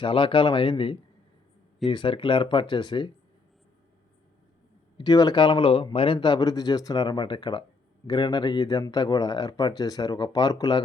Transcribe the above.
చాలా కాలం అయింది ఈ సర్కిల్ ఏర్పాటు చేసి. ఇటీవల కాలంలో మరింత అభివృద్ధి చేస్తున్నారన్నమాట. ఇక్కడ గ్రీనరీ ఇదంతా కూడా ఏర్పాటు చేశారు. ఒక పార్కు లాగా.